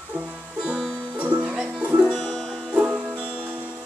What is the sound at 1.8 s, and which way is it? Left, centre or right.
Music, right.